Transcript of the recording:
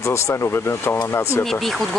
Да стане обединител на нацията? Не бих.